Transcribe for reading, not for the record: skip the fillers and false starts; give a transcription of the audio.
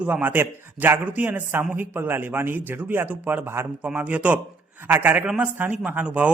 માટે જાગૃતિ અને સામૂહિક પગલાં લેવાની જરૂરિયાત ઉપર ભાર મૂકવામાં આવ્યો હતો. આ કાર્યક્રમમાં સ્થાનિક મહાનુભાવો.